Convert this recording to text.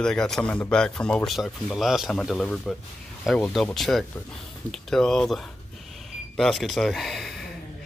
They got some in the back from overstock from the last time I delivered, but I will double check. But you can tell all the baskets I